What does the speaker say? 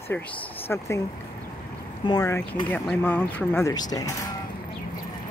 There's something more I can get my mom for Mother's Day.